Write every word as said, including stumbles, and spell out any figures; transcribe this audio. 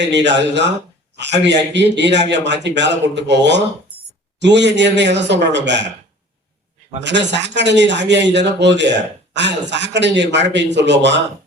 நீர் அதுதான் ஆவியாக்கி நீராவியா மாத்தி மேல கொண்டு போவோம். தூய நீர்னு எதை சொல்றோம் நம்ம? ஆனா சாக்கடை நீர் ஆவியாகி தானே போகுது. ஆஹ் சாக்கடை நீர் மழை பெய்யுன்னு சொல்லுவோமா?